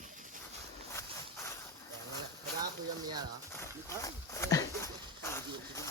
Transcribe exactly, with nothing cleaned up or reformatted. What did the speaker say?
คุยกับเมียเหรอ